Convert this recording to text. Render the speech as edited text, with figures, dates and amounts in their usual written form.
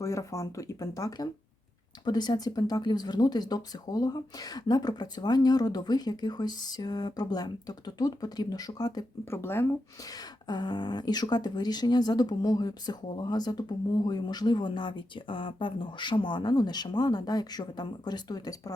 По Ієрофанту і Пентаклям, по десятці пентаклів, звернутися до психолога на пропрацювання родових якихось проблем. Тобто тут потрібно шукати проблему і шукати вирішення за допомогою психолога, за допомогою, можливо, навіть певного шамана, ну не шамана, да, якщо ви там користуєтесь.